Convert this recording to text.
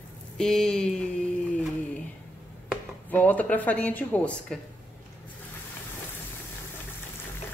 E volta pra farinha de rosca.